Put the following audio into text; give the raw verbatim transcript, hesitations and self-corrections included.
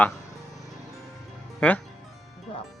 ฮะ